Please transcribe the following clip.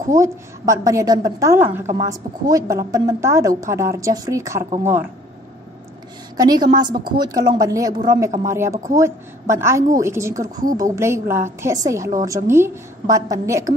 Bakhuid bad ban ïadon bynta lang ha ka Mass Bakhuid ba la pynbynta da u Phadar Jeffrey Kharkongor. Kane ka Mass Bakhuid ka long ban leh burom ïa ka Maria Bakhuid, ban ainguh ïa ki jingkyrkhu ba U Blei u la theh sei halor jong ngi, bad ban leh kmen.